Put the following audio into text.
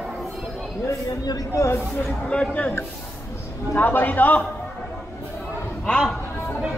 Yan, yan rito. Hagis na rito lahat yan. Tama rito? Ha?